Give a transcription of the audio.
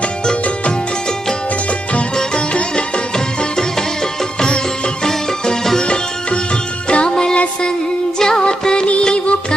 కమల సంజాత నీవు.